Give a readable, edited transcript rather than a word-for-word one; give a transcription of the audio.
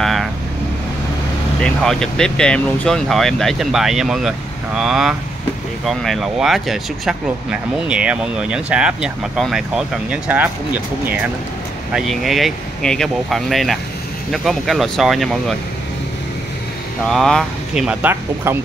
Điện thoại trực tiếp cho em luôn, số điện thoại em để trên bài nha mọi người. Đó, thì con này là quá trời xuất sắc luôn nè. Muốn nhẹ mọi người nhấn xa áp nha, mà con này khỏi cần nhấn xa áp cũng giật cũng nhẹ nữa. Tại vì ngay cái bộ phận đây nè, nó có một cái lò xo nha mọi người. Đó, khi mà tắt cũng không.